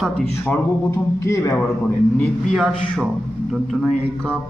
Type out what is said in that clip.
সর্বপ্রথম কে ব্যবহার করে? নেপিয়ার স, দন্ত নয় একা।